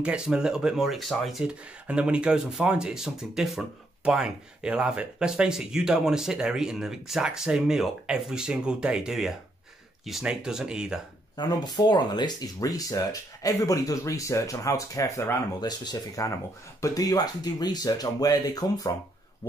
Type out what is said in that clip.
Gets him a little bit more excited, and then when he goes and finds it, it's something different, bang, he'll have it. Let's face it, you don't want to sit there eating the exact same meal every single day, do you? Your snake doesn't either. Now, number 4 on the list is research. Everybody does research on how to care for their animal, their specific animal, but do you actually do research on where they come from?